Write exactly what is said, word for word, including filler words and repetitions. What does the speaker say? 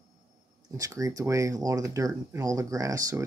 and scraped away a lot of the dirt and all the grass, so